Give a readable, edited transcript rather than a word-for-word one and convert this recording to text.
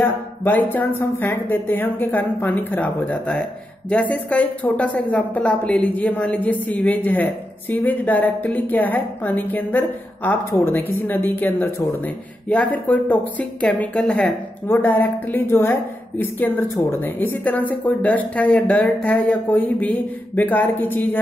या by chance हम फेंक देते हैं, उनके कारण पानी खराब हो जाता है। जैसे इसका एक छोटा सा एग्जांपल आप ले लीजिए, मान लीजिए सीवेज है, सीवेज डायरेक्टली क्या है पानी के अंदर आप छोड़ दें, किसी नदी के अंदर छोड़ दें, या फिर कोई टॉक्सिक केमिकल है वो डायरेक्टली जो है इसके अंदर छोड़ दें। इसी तरह से कोई डस्ट है या डर्ट है या कोई भी बेकार की चीज है।